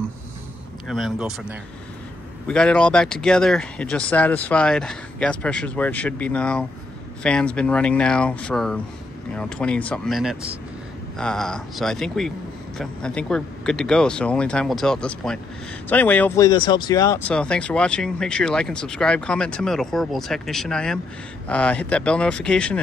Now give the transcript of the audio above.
And then go from there. We got it all back together. It just satisfied. Gas pressure is where it should be now. Fan's been running now for, 20 something minutes. So I think we're good to go. So only time will tell at this point. So anyway, hopefully this helps you out. So thanks for watching. Make sure you like and subscribe, comment, tell me what a horrible technician I am. Hit that bell notification.